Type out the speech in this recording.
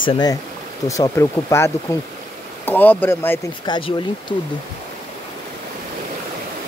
Né? Tô só preocupado com cobra, mas tem que ficar de olho em tudo.